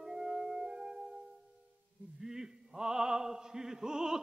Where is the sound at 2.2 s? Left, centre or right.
Centre.